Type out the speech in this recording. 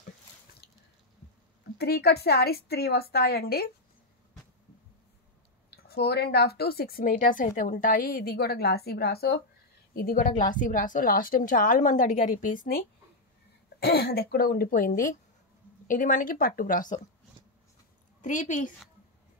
3 cut saris 3 వస్తాయండి. 4.5 to 6 meters అయితే ఉంటాయి. ఇది కూడా గ్లాసీ బ్రాసో, ఇది కూడా glossy brasso. Last time చాలా మంది అడిగారు ఈ పీస్ని, అది ఎక్కడో ఉండిపోయింది. ఇది మనకి పట్టు brasso 3 piece.